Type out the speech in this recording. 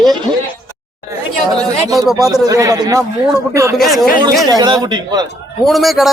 நம்ம இப்ப பாத்துட்டு இருக்கிறது பாத்தீங்கன்னா மூணு குட்டி ஒட்டுக்கா சேல் முடிச்சிட்டாங்க. மூணுமே கடை.